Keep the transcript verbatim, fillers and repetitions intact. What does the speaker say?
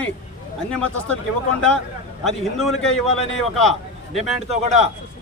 అన్య మతస్థులకు ఇవ్వకుండా అది హిందువులకే ఇవ్వాలనే ఒక డిమాండ్తో కూడా.